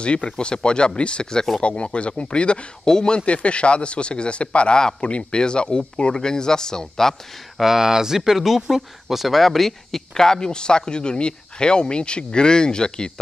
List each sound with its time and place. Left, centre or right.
0.0 s speech: left
3.3 s speech: left; by 7.2 s centre
7.5 s speech: centre; by 13.1 s left